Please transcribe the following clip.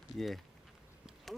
예.